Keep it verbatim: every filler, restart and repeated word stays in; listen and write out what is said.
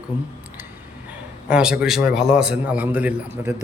আশা করি সবাই ভালো আছেন। আলহামদুলিল্লাহ, আপনাদের।